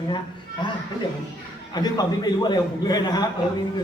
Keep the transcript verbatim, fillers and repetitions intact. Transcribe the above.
ฮะอ่างั้นเดี๋ยวผมอันด้วยความที่ไม่รู้อะไรของผมเลยนะฮะเออ